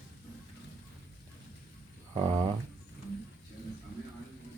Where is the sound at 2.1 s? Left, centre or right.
Centre.